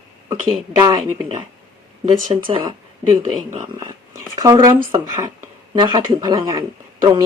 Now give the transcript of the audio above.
โอเค ได้ไม่เป็นไร เดี๋ยวฉันจะดึงตัวเองกลับมา เขาเริ่มสัมผัสนะคะ ถึงพลังงานตรงนี้